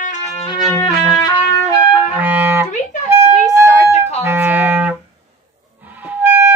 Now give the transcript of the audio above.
Do we start the concert?